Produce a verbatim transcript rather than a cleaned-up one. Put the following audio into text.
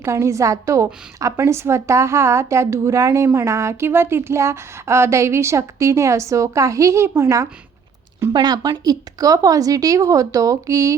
ठिकाणी जातो, आपण स्वतः त्या धुराने म्हणा किंवा तिथल्या दैवी शक्तीने असो, काहीही म्हणा, पण आपण इतकं पॉझिटिव्ह होतो की.